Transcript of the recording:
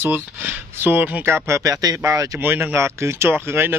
ស្រួលក្នុងការប្រើប្រាស់ទេបាទជាមួយនឹងគ្រឿងជ័រគ្រឿងអីនៅ។